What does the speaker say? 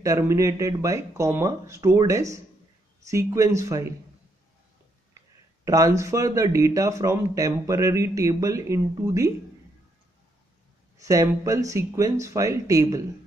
Terminated by comma, stored as sequence file. Transfer the data from temporary table into the sample sequence file table.